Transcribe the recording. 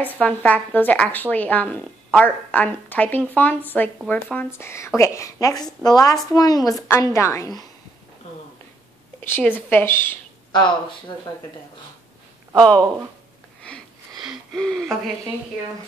Fun fact, those are actually art, typing fonts, like word fonts. Okay, next, the last one was Undine. Oh. She was a fish. Oh, she looked like a devil. Oh. Okay, thank you.